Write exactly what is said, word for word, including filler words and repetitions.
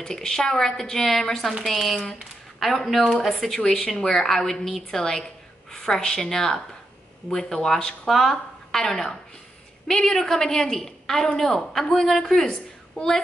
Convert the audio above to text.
Take a shower at the gym or something. I don't know a situation where I would need to like freshen up with a washcloth. I don't know. Maybe it'll come in handy. I don't know. I'm going on a cruise. Let's